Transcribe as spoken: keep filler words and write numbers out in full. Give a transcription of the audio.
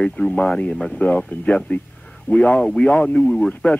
Through Monty and myself and Jesse. We all we all knew we were special.